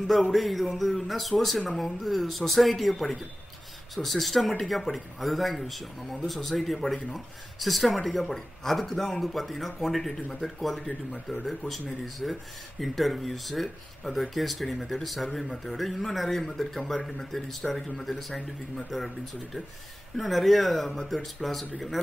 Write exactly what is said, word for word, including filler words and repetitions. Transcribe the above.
இந்த உடைய இது வந்து என்ன சோசியல், நம்ம வந்து சொசைட்டியை படிக்கணும். ஸோ சிஸ்டமேட்டிக்காக படிக்கணும், அதுதான் இங்கே விஷயம். நம்ம வந்து சொசைட்டியை படிக்கணும், சிஸ்டமேட்டிக்காக படிக்கணும். அதுக்கு தான் வந்து பார்த்தீங்கன்னா quantitative method, qualitative method, questionnaires, interviews, அது case study method, survey method, இன்னும் நிறைய method, comparative method, historical method, scientific method அப்படின்னு சொல்லிட்டு இன்னும் நிறைய மெத்தட்ஸ், பிலாசபிக்கல்.